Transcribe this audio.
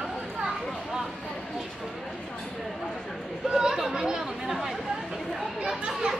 しかもみんなの目の前で。